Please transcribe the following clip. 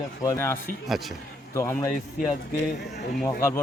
আসি। আচ্ছা। তো আমরা এসছি আজকে মহাকাল।